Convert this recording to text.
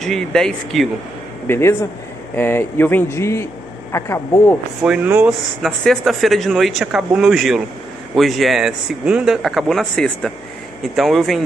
De 10 quilos, beleza? E eu vendi, acabou, foi na sexta-feira de noite, acabou meu gelo. Hoje é segunda, acabou na sexta. Então eu vendi.